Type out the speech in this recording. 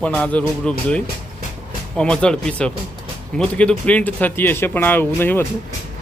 પણ આજે રૂબરૂ જોઈ, આમાં ઝડપી છે. પણ હું તો કીધું પ્રિન્ટ થતી હશે, પણ આ એવું નહીં હોતું.